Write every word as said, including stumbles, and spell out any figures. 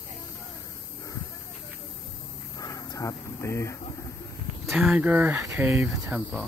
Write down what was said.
Top of the Tiger Cave Temple.